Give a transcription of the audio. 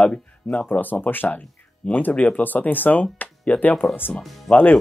Na próxima postagem. Muito obrigado pela sua atenção e até a próxima. Valeu!